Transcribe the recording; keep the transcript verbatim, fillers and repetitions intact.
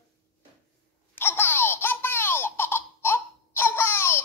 Kanpai! Kanpai! Kanpai!